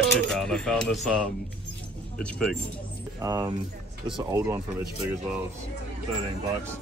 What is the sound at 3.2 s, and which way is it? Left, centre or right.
Speech, centre.